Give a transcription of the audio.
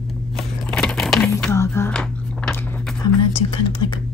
Lady Gaga. I'm gonna do kind of like a